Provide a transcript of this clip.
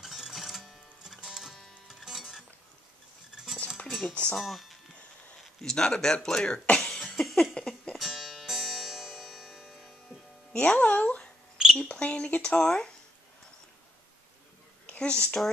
That's a pretty good song. He's not a bad player. Yellow, are you playing the guitar? Here's a story.